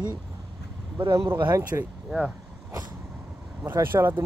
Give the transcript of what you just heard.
Berigaan muruq ahaan jiray ya. Marka insha Allah.